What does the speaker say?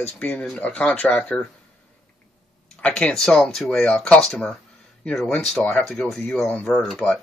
As being a contractor, I can't sell them to a customer, you know, to install. I have to go with the UL inverter. But